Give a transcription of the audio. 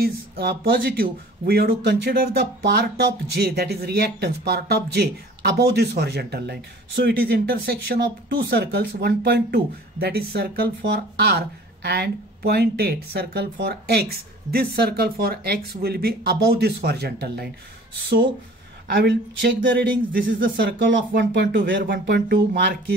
Is positive, we have to consider the part of J, that is reactance part of J, above this horizontal line. So it is intersection of two circles, 1.2, that is circle for R, and 0.8 circle for X. This circle for X will be above this horizontal line. So I will check the readings. This is the circle of 1.2, where 1.2 mark is.